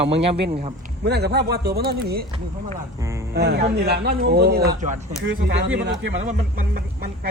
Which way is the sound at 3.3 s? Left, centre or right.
Right.